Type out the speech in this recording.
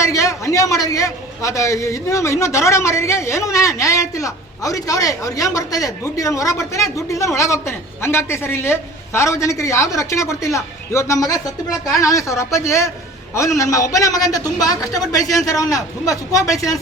ಅನ್ಯಾಯ ಮಾಡೋರಿಗೆ, ಅದು ಇನ್ನೂ ದರೋಡೆ ಮಾಡೋರಿಗೆ ಏನೂ ನ್ಯಾಯ ನ್ಯಾಯ ಹೇಳ್ತಿಲ್ಲ. ಅವ್ರಿಗೆ ಅವರೇ ಅವ್ರಿಗೆ ಏನು ಬರ್ತದೆ? ದುಡ್ಡು ಇರೋನು ಹೊರ ಬರ್ತಾನೆ, ದುಡ್ಡು ಇಲ್ದ ಒಳಗೆ ಹೋಗ್ತಾನೆ. ಹಂಗಾಗ್ತದೆ ಸರ್. ಇಲ್ಲಿ ಸಾರ್ವಜನಿಕರಿಗೆ ಯಾವ್ದು ರಕ್ಷಣೆ ಕೊಡ್ತಿಲ್ಲ. ಇವತ್ತು ನಮ್ಮ ಮಗ ಸತ್ತು ಬೀಳೋ ಕಾರಣ ಅವನೇ ಸರ್. ಅಪ್ಪಾಜಿ ಅವನು ನನ್ನ ಒಬ್ಬನೇ ಮಗ ಅಂತ ತುಂಬ ಕಷ್ಟಪಟ್ಟು ಬೆಳೆಸಿದಾನೆ ಸರ್. ಅವನ್ನ ತುಂಬ ಸುಖವಾಗಿ ಬೆಳೆಸಿದಾನೆ.